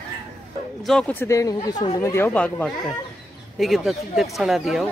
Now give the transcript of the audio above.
जो कुछ देनी होगी सूंड में दिया भाग भाग कर, एक दक्षिणा दिया।